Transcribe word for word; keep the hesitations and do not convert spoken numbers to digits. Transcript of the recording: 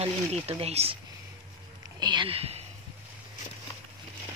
Alin dito guys. Ayan.